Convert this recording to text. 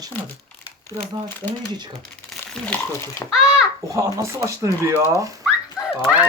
Açılmadı. Biraz daha aç. Onu iyice çıkar. İyice çıkar poşet. Oha, nasıl açtın öyle ya? Aa.